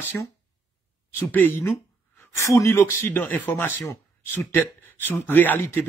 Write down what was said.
Sou peyi nou, founi loksidan enfòmasyon sou tèt, sou reyalite.